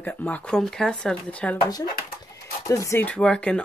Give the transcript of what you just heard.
Got my Chromecast out of the television. Doesn't seem to be working.